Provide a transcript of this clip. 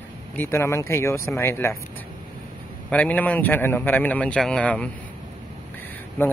Dito naman kayo sa my left. Marami naman dyan, mga